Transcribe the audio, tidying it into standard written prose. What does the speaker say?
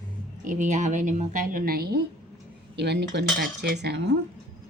ఇవి 50 నిమ్మకాయలు ఉన్నాయి. ఇవన్నీ కొన్ని కట్ చేసాము.